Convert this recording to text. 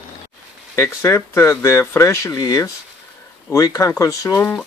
Except the fresh leaves, we can consume